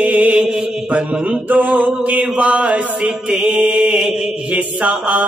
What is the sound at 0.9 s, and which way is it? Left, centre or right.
Mantra, right.